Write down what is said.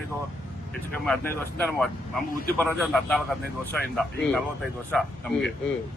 ಇದು ಹೆಚ್ಚು ಕಮ್ಮಿ 15 ವರ್ಷದಿಂದ ನಮ್ಮ ವೃತ್ತಿ ಬರೋದೇ ಒಂದು 14-15 ವರ್ಷದಿಂದ, ಈಗ 45 ವರ್ಷ ನಮ್ಗೆ.